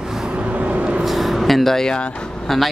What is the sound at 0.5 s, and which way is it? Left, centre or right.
Vehicle, right.